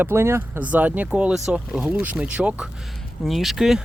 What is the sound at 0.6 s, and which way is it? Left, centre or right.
Speech, centre.